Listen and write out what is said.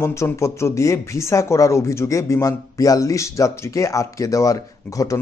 আমন্ত্রণপত্র দিয়ে ভিসা করার অভিযোগে বিমান 42 যাত্রীকে আটকে দেওয়ার ঘটনা।